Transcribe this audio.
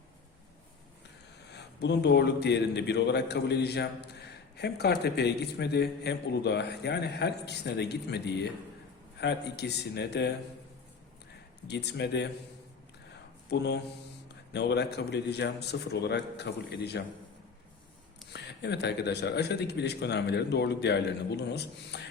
Bunun doğruluk değerini de 1 olarak kabul edeceğim. Hem Kartepe'ye gitmedi hem Uludağ, yani her ikisine de gitmediği, her ikisine de gitmedi. Bunu ne olarak kabul edeceğim? 0 olarak kabul edeceğim. Evet arkadaşlar, aşağıdaki bileşik önermelerin doğruluk değerlerini bulunuz.